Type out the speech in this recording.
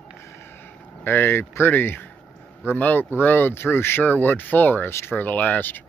A pretty remote road through Sherwood Forest for the last